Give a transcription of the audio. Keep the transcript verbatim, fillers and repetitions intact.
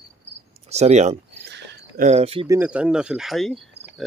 سريعا. آه، في بنت عندنا في الحي.